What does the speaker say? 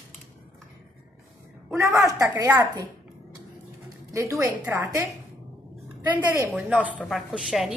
Una volta create le due entrate, prenderemo il nostro palcoscenico.